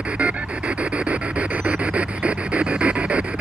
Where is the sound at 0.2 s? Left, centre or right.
Right.